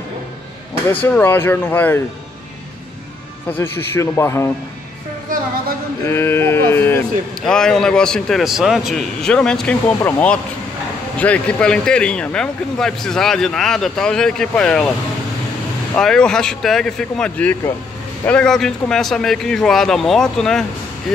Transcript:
Vamos ver se o Roger não vai fazer xixi no barranco. É um negócio interessante. Geralmente quem compra moto já equipa ela inteirinha, mesmo que não vai precisar de nada, tal, já equipa ela. Aí o hashtag fica uma dica. É legal que a gente começa a meio que enjoar da moto, né?